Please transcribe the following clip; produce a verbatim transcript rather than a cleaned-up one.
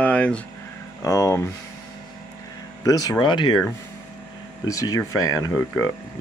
Guys, um, this right here, this is your fan hookup.